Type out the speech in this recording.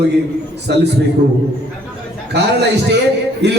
ಹೋಗಿ ಸಲ್ಲಿಸಬೇಕು. ಕಾರಣ ಇಷ್ಟೇ, ಇಲ್ಲಿ.